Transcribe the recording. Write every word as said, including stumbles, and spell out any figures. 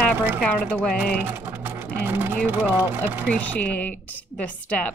Fabric out of the way, and you will appreciate this step.